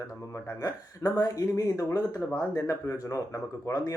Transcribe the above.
நம்ப மாட்டாங்க. நம்ம இனிமே இந்த உலகத்துல வாழ்ந்து என்ன பிரயோஜனம்? நமக்கு குழந்தையும்.